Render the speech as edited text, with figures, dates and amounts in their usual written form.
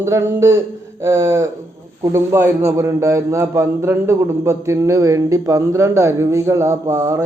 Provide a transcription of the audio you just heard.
12 കുടുംബമായിരുന്നു അവരുണ്ടായിരുന്ന. ആ 12 കുടുംബത്തിന് വേണ്ടി 12 അരുവികൾ ആ പാറ.